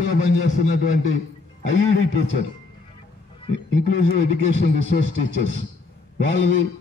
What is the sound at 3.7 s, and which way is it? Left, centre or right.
A man's voice, left.